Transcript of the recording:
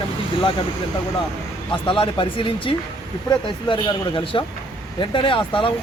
Committee, జిల్లా committee అంతా కూడా ఆ స్థలాన్ని పరిశీలించి ఇప్పుడే తహసీల్దార్ గారు కూడా కలిసాం. వెంటనే ఆ స్థలం